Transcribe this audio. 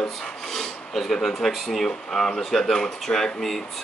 I just got done texting you. Just got done with the track meets.